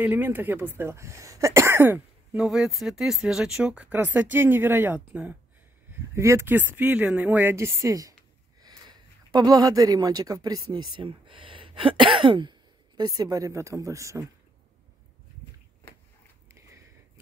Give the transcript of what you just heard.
Элементах я поставила. Новые цветы, свежачок. Красоте невероятная. Ветки спилены. Ой, Одиссей. Поблагодари мальчиков, приснись им. Спасибо, ребятам, большое.